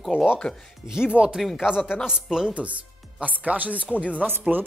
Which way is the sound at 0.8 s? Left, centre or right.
Centre.